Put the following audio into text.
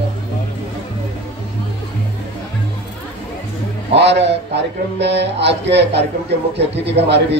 और कार्यक्रम में आज के कार्यक्रम के मुख्य अतिथि भी हमारे बीच।